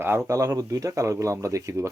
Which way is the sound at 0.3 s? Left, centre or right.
Right.